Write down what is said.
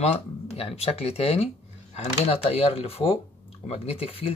يعني بشكل تاني، عندنا تيار لفوق و magnetic field.